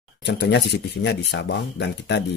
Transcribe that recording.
Contohnya CCTV-nya di Sabang dan kita di